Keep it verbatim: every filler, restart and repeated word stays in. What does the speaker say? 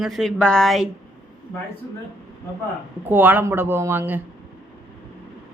சரி, பாய். பாய் சொல்லு பாப்பா. கோலம் போட போவோம் வாங்க.